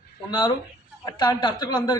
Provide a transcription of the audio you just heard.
ఉన్నారు. అట్లాంటి అర్చకులందరికీ.